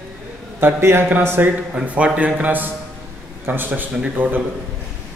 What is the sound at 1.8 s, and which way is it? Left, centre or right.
A man's voice, centre.